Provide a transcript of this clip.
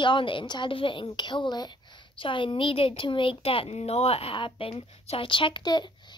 On the inside of it and killed it. So I needed to make that not happen. So I checked it.